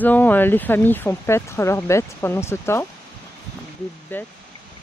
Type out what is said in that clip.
Les familles font paître leurs bêtes pendant ce temps. Des bêtes.